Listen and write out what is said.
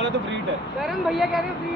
तो फ्री है। करण भैया कह रहे हैं।